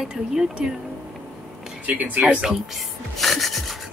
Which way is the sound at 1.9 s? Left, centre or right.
Right.